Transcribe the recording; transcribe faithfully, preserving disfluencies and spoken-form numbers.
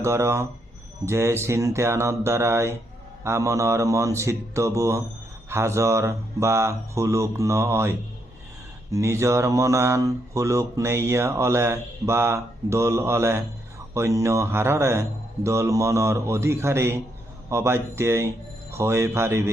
গর যে চিন্তানৰ দ্বাৰাই আমনৰ মন চিত্তবো হাজৰ বা হুলুক নয়। নিজৰ মনান হুলুক নেইয়া অলে বা দোল অলে অন্য হাৰৰে দোল মনৰ অধিকাৰী অবাধ্যই হৈ পাৰিবে।